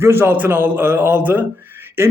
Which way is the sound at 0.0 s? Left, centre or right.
Right.